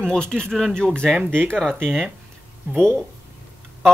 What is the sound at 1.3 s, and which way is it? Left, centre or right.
Speech, centre.